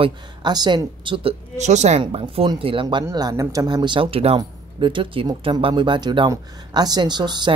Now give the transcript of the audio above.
Accent số sàn bản full thì lăn bánh là 526 triệu đồng, đưa trước chỉ 133 triệu đồng. Accent số sàn.